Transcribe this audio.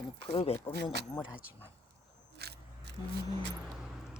풀을 왜 뽑느냐 우물하지만.